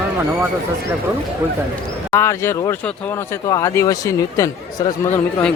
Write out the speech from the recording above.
નવા તો સબસ્ક્રાઈબ કરવાનું ભૂલતા નહીં. આ જે રોડ શો થવાનો છે તો આદિવાસી નૃત્ય સરસ મજાનું મિત્રો અહીં.